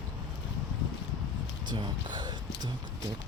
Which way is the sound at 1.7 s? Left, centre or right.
Right.